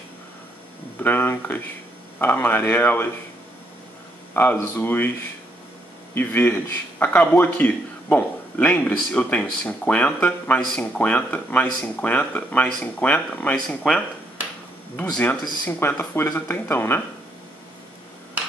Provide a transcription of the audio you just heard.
Brancas, amarelas, azuis e verdes. Acabou aqui. Bom, lembre-se, eu tenho 50 mais 50 mais 50 mais 50 mais 50, 250 folhas até então, né?